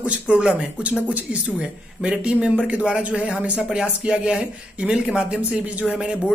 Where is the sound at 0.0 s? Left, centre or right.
Right.